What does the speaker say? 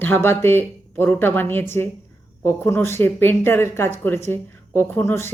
ঢাবাতে পরোটা বানিয়েছে, কখনো সে পেন্টারের কাজ করেছে, কখনো সে।